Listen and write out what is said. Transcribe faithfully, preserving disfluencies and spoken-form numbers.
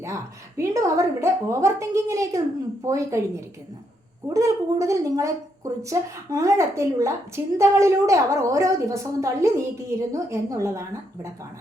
വീണ്ടും അവർ ഇവിടെ ഓവർ തിങ്കിങ്ങിലേക്ക് പോയി കഴിഞ്ഞിരിക്കുന്നു. കൂടുതൽ കൂടുതൽ നിങ്ങളെക്കുറിച്ച് ആഴത്തിലുള്ള ചിന്തകളിലൂടെ അവർ ഓരോ ദിവസവും തള്ളി നീക്കിയിരുന്നു എന്നുള്ളതാണ് ഇവിടെ കാണാൻ.